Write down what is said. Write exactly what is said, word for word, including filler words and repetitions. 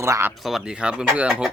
ราบสวัสดีครับเพื่อนๆพบ